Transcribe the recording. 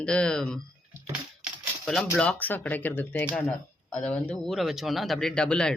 வந்து இப்போல்லாம் பிளாக்ஸாக கிடைக்கிறது தேங்காய் நார். அதை வந்து ஊற வச்சோன்னா அது அப்படியே டபுள் ஆகிடும்.